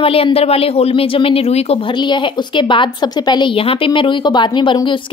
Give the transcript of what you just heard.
वाले अंदर वाले होल में जब मैंने रुई को भर लिया है, उसके बाद सबसे पहले यहाँ पे मैं रुई को बाद में भरूंगी, उसके